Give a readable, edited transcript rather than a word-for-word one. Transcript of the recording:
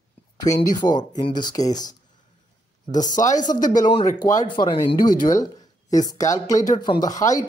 24 in this case. The size of the balloon required for an individual is calculated from the height